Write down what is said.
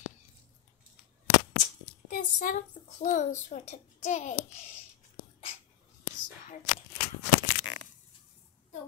I'm gonna set up the clothes for today. It's so hard to get out. The